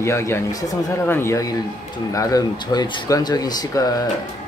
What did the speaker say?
이야기 아니면 세상 살아가는 이야기를 좀 나름 저의 주관적인 시각.